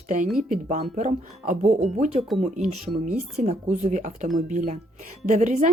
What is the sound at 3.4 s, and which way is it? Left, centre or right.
A woman's voice, right.